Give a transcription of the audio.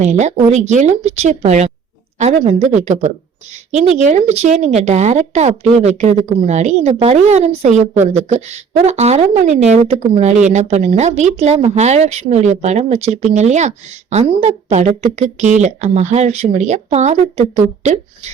மேல ஒரு எலுமிச்சை பழம் அதை வந்து வைக்க போறோம். இந்த எலுமிச்சையை நீங்க டைரக்டா அப்படியே வைக்கிறதுக்கு முன்னாடி இந்த பரிகாரம் செய்ய போறதுக்கு ஒரு அரை மணி நேரத்துக்கு முன்னாடி என்ன பண்ணுங்கன்னா, வீட்டுல மகாலட்சுமியுடைய படம் வச்சிருப்பீங்க இல்லையா, அந்த படத்துக்கு கீழே மகாலட்சுமியுடைய பாதத்தை தொட்டு